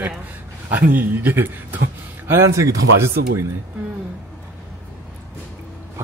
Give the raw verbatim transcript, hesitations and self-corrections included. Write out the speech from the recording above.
아니, 이게 더 하얀색이 더 맛있어 보이네. 음.